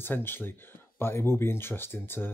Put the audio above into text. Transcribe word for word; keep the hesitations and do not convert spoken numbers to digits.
Potentially, but it will be interesting to.